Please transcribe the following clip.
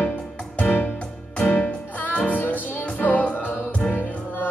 I'm searching for a real love.